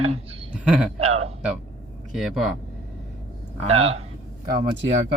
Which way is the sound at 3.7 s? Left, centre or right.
Right.